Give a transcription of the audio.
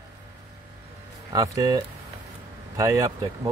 After tie up the